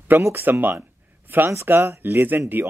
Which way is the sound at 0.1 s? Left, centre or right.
Right.